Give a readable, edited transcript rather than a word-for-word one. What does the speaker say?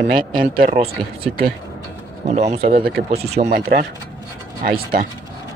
Me enterrosque. Así que bueno, vamos a ver de qué posición va a entrar. Ahí está.